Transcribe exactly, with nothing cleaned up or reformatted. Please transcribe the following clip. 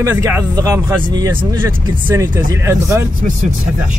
ما تقعد غام خازنيه سنة جات السنة تازي الادغال. تمسون تسحب.